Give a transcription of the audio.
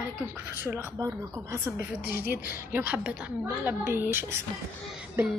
عليكم، كيف شو الأخبار؟ معكم حسن بفيديو جديد. اليوم حبيت اعمل مقلب بش اسمه.